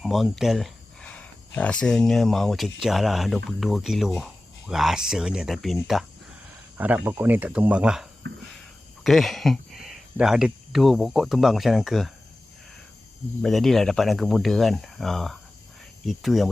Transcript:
Montel rasanya mau cecah lah 22 kilo. Rasanya, tapi entah. Harap pokok ni tak tumbang lah. Okey. Dah ada dua pokok tumbang macam nangka. Jadilah dapat nangka muda kan. Ha, itu yang.